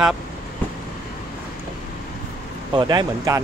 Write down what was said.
ครับ เปิดได้เหมือนกัน